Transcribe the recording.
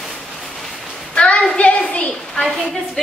I'm dizzy. I think this